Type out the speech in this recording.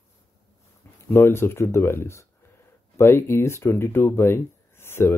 Now we'll substitute the values. Pi is 22 by 7.